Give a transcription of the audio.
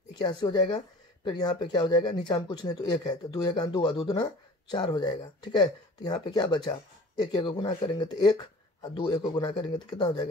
81 हो जाएगा। फिर यहाँ पे क्या हो जाएगा, नीचा में कुछ नहीं तो 1 है, तो 2 1 2 और 2 दूना 4 हो जाएगा, ठीक है। तो यहाँ पे क्या बचा, 1 1 गुना करेंगे तो 1 और 2 1 गुना करेंगे तो कितना हो जाएगा?